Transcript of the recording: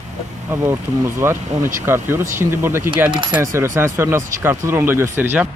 Hava hortumumuz var. Onu çıkartıyoruz. Şimdi buradaki geldik sensöre. Sensör nasıl çıkartılır onu da göstereceğim.